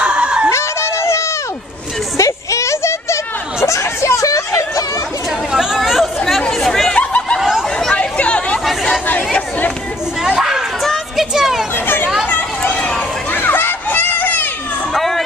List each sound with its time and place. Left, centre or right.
0.0 s chicken: right
0.5 s a sound: left
2.1 s a sound: left
5.5 s chatter: centre
6.6 s chatter: centre
6.9 s chatter: left
7.3 s chatter: centre
7.9 s chatter: left
10.2 s a sound: centre
11.7 s children playing: left
12.7 s chatter: centre
13.3 s children playing: left
15.0 s a sound: centre